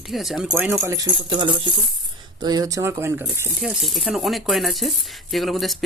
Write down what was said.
ঠিক আছে? আমি কয়েনও কালেকশন করতে ভালোবাসি খুব। তো এই হচ্ছে আমার কয়েন কালেকশন, ঠিক আছে? এখানে অনেক কয়েন আছে যেগুলোর মধ্যে।